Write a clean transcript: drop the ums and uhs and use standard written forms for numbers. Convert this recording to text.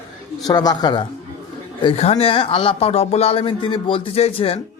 সূরা বাকারা। এখানে আল্লাহ পাক রব্বুল আলামিন তিনি বলতে চাইছেন।